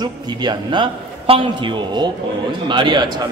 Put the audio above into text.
비비안나, 황디오, 본, 마리아.